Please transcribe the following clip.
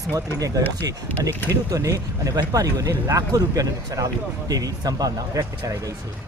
મોતરીને ગયો છે અને ખેડૂતોને અને વેપારીઓને લાખો રૂપિયાનું નુકસાન આવ્યું તેવી સંભાવના વ્યક્ત કરાઈ ગઈ છે.